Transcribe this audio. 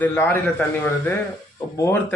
லாரியில் தண்ணி வருது, போர்.